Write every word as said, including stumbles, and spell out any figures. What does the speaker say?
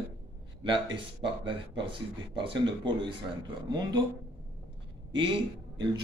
La, la dispersión del pueblo de Israel en todo el mundo y el